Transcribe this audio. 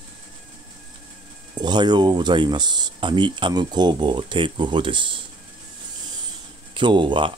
おはようございます。アミアム工房テイク4です。今日は。